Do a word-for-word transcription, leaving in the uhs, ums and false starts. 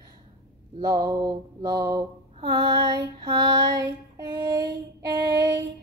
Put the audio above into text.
Low, low, high, high, A, A.